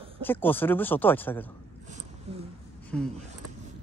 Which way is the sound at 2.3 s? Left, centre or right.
Centre.